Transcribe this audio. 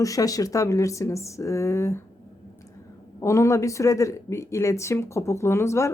Şaşırtabilirsiniz. Onunla bir süredir bir iletişim kopukluğunuz var.